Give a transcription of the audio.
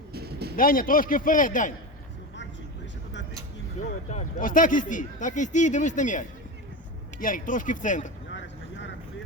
Даня, трошки вперед, Дань. Все, вот так, да. Ось так і стій. Так і стій, і дивись на м'яч. Ярик, трошки в центр.